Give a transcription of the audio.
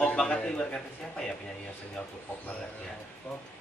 Pop banget tuh ibarat kata siapa ya penyanyi yang senior tuh pop banget ya. Pop.